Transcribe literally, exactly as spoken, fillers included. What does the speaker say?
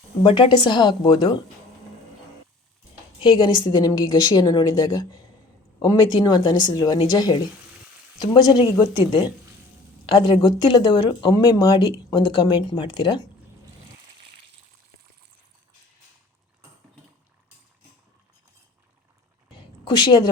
ಬಟಾಟೆ ಸಹ ಹಾಕ್ಬೋದು. ಹೇಗನಿಸ್ತಿದೆ ನಿಮಗೆ ಈ ಗಶಿಯನ್ನು ನೋಡಿದಾಗ? ಒಮ್ಮೆ ತಿನ್ನುವಂತ ಅನಿಸಿಲ್ವಾ? ನಿಜ ಹೇಳಿ. ತುಂಬ ಜನರಿಗೆ ಗೊತ್ತಿದೆ, ಆದರೆ ಗೊತ್ತಿಲ್ಲದವರು ಒಮ್ಮೆ ಮಾಡಿ ಒಂದು ಕಮೆಂಟ್ ಮಾಡ್ತೀರಾ? ಖುಷಿಯಾದರೆ.